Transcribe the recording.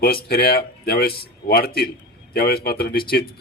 बस फेऱ्या ज्यावेळेस वाढतील त्यावेळेस मात्र निश्चित.